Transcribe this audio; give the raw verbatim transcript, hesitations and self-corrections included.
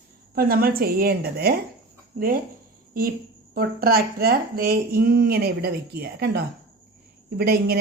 അപ്പോൾ നമ്മൾ ചെയ്യേണ്ടത് ഇത് ഈ പ്രൊട്രാക്ടർ ദേ ഇങ്ങനെ ഇവിടെ വെക്കുക. കണ്ടോ? ഇവിടെ ഇങ്ങനെ.